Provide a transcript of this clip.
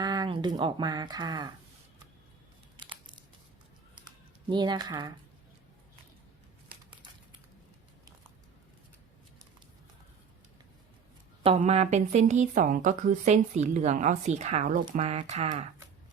างดึงออกมาค่ะ นี่นะคะ ต่อมาเป็นเส้นที่สองก็คือเส้นสีเหลืองเอาสีขาวหลบมาค่ะ